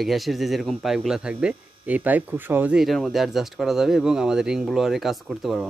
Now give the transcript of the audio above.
গ্যাসের যে যেরকম পাইপগুলো থাকবে এই পাইপ খুব সহজেই এটার মধ্যে অ্যাডজাস্ট করা যাবে এবং আমাদের রিং ব্লোয়ারে কাজ করতে পারবো।